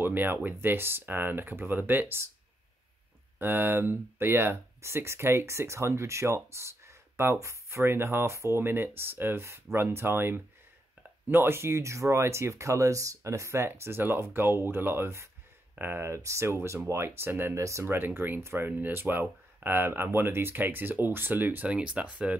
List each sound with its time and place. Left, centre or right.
0.0 s speech: right
3.3 s speech: right